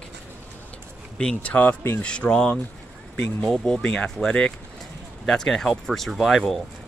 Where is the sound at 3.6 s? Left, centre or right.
Centre.